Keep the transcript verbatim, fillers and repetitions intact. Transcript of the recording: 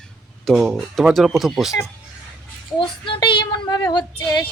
তো তোমার জন্য প্রথম প্রশ্ন। প্রশ্নটাই এমন ভাবে হচ্ছে।